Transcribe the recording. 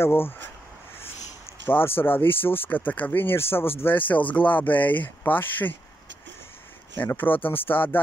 Pārsvarā visi uzskata, ka viņi ir savas dvēseles glābēji paši. Nē, nu, protams, tā daļa.